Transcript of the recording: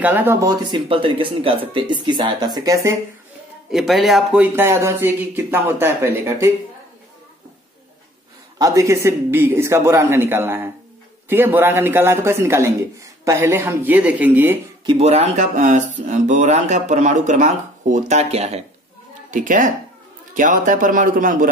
निकालना तो आप बहुत ही सिंपल तरीके से निकाल सकते हैं इसकी सहायता से। कैसे, ये पहले आपको इतना याद होना चाहिए कि कितना होता है पहले का, ठीक। अब देखिए इसे बी, इसका बोरान का निकालना है, ठीक है। बोरान का निकालना है तो कैसे निकालेंगे, पहले हम ये देखेंगे कि बोरान का परमाणु क्रमांक होता क्या है, ठीक है। क्या होता है परमाणु क्रमांक?